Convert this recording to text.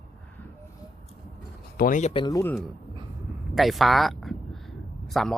ตัวนี้จะเป็นรุ่น ไก่ฟ้า